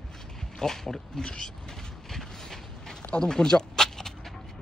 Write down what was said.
あ、あれもしかして。あ、どうもこんにちは。